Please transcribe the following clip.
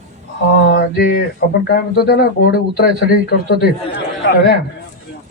जे आपण काय म्हणतो त्याला, घोडे उतरायसाठी करतो ते रॅम्प.